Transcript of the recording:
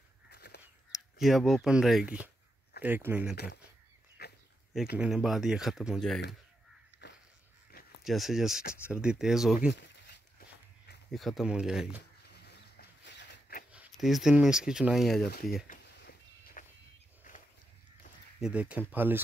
ये अब ओपन रहेगी एक महीने तक, एक महीने बाद ये ख़त्म हो जाएगी। जैसे जैसे सर्दी तेज़ होगी ये ख़त्म हो जाएगी। 30 दिन में इसकी चुनाई आ जाती है। ये देखें फल।